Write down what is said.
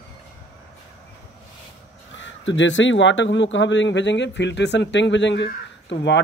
तो जैसे ही वाटर हम लोग कहाँ भेजेंगे, फिल्ट्रेशन टैंक भेजेंगे। तो वाटर।